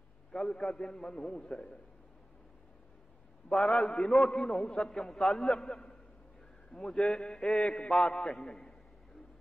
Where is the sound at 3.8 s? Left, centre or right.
Centre.